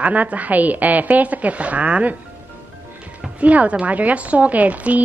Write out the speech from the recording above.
啦，就係啡色嘅蛋。之後就買咗一梳嘅芝。